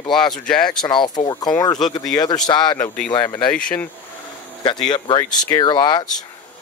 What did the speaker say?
Stabilizer jacks on all four corners. Look at the other side, no delamination. Got the upgrade scare lights.